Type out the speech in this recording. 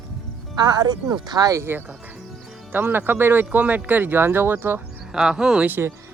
આ રીતનું થાય છે કાંક. તમને ખબર હોય તો કોમેન્ટ કરજો. આમ જોવો તો આ શું હશે?